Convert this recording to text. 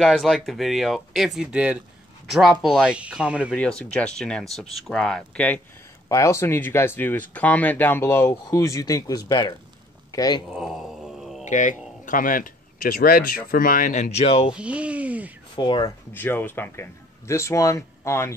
Guys liked the video. If you did, drop a like, comment a video suggestion, and subscribe, okay? What I also need you guys to do is comment down below whose you think was better, okay? Okay? Comment just Reg for mine and Joe for Joe's pumpkin. This one on